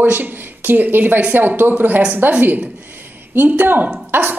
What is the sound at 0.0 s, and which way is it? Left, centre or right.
A woman's voice, right.